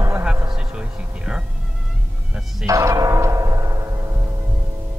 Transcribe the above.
We have a situation here. Let's see.